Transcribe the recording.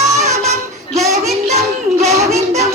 గోవిందం గోవిందం.